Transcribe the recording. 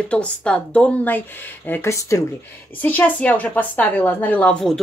Толстодонной кастрюли. Сейчас я уже поставила, налила воду.